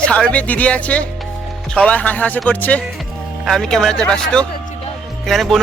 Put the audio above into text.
Survey দিদি আছে, সবাই হাসাহাসি করছে, আমি ক্যামেরাতে ব্যস্ত। এখানে।